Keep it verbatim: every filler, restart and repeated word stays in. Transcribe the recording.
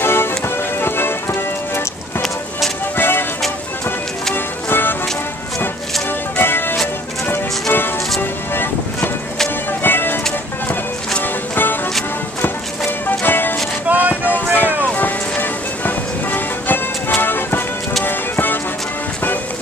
Final reel.